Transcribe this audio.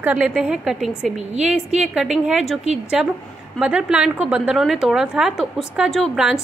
कर लेते हैं कटिंग से भी। ये इसकी एक कटिंग है जो कि जब मदर प्लांट को बंदरों ने तोड़ा था तो उसका जो ब्रांच